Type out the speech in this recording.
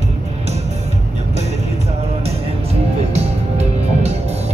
You play the guitar on the MTV.